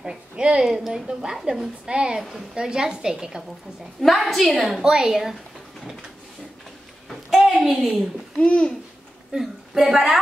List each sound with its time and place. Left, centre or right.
0.0 s a woman's voice: centre
0.7 s a woman's voice: centre
4.0 s a woman's voice: centre
4.8 s a woman's voice: centre
7.1 s a sound: centre
8.4 s a child's voice: left
9.3 s a woman's voice: centre